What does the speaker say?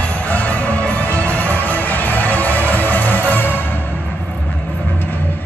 (no speech)